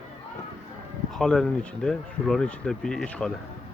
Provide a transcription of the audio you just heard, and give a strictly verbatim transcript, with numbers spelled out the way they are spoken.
Kalenin içinde, surların içinde bir iç kale.